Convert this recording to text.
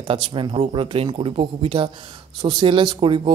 Attachment সৰুৰ পৰা train কৰিব সুবিধা, ছ'চিয়েলাইজ কৰিব।